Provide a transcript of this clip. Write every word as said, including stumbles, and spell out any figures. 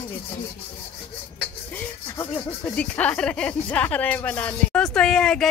आप लोगों को दिखा रहे हैं, जा रहे हैं बनाने। दोस्तों ये है।